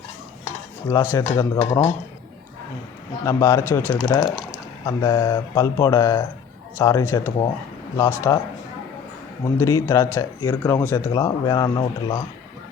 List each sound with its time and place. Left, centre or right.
0.9 s speech: centre
1.5 s speech: left
3.2 s speech: centre
9.6 s speech: centre